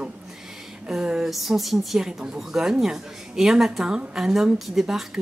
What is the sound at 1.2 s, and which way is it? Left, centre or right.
Speech, centre.